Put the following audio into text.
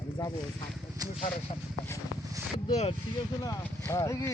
আমি যাবো ঠিক আছে না? হ্যাঁ।